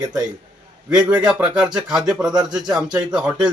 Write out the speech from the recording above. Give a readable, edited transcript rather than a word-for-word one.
घेता येईल. वेगवेगळ्या प्रकारचे खाद्यपदार्थाचे आमच्या इथं हॉटेल.